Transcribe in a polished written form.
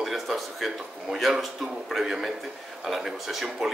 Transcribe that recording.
Podría estar sujeto, como ya lo estuvo previamente, a la negociación política.